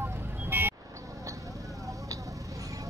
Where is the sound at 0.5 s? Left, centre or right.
Right.